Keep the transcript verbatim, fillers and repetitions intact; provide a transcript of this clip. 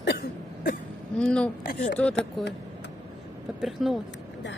Ну, что такое? Поперхнулась? Да.